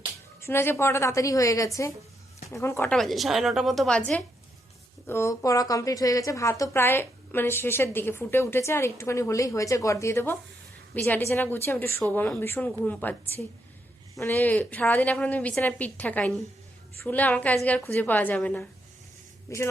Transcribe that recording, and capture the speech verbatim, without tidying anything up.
শোনা যে পড়াটা তাড়াতাড়ি হয়ে গেছে। এখন কটা বাজে? সাড়ে নটা মতো বাজে। তো পড়া কমপ্লিট হয়ে গেছে। ভাতও প্রায় মানে শেষের দিকে ফুটে উঠেছে, আর একটুখানি হলেই হয়েছে, গড় দিয়ে দেবো। বিছানা টিছানা গুছিয়ে আমি একটু শোবো, আমার ভীষণ ঘুম পাচ্ছে। মানে সারাদিন এখনো তুমি বিছানায় পিঠ ঠেকাইনি, শুলে আমাকে আজকে আর খুঁজে পাওয়া যাবে না। ভীষণ।